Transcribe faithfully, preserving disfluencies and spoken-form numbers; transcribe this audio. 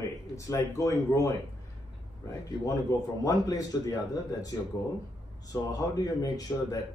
It's like going rowing, right? You want to go from one place to the other, that's your goal. So how do you make sure that